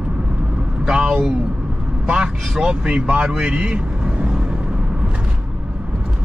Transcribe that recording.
Tá o Parque Shopping Barueri.